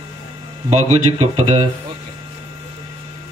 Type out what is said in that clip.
ಬಾಗೋಜಿಕೊಪ್ಪದ.